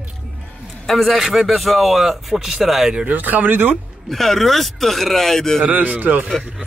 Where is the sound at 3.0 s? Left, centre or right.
Right.